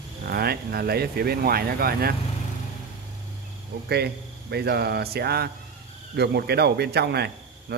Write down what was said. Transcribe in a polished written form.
Đấy, là lấy ở phía bên ngoài nhá các bạn nhá. Ok, bây giờ sẽ được một cái đầu bên trong này. Nó.